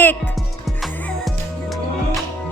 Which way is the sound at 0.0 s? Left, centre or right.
Centre.